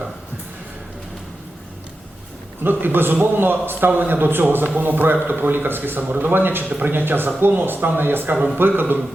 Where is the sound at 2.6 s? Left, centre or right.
Right.